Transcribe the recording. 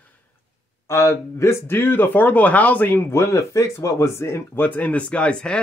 This dude, affordable housing wouldn't have fixed what's in this guy's head.